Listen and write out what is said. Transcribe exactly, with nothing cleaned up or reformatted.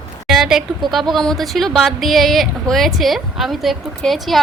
পেয়ারাটা একটু পোকা পোকা মতো ছিল, বাদ দিয়ে হয়েছে। আমি তো একটু খেয়েছি।